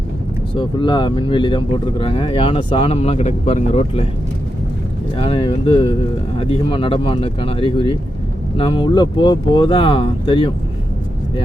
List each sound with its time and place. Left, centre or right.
0.5 s speech: centre
5.1 s speech: left